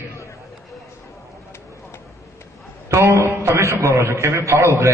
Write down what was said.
તો તમે શું કરો છો? કે અમે ફાળો ઉઘરાવીએ.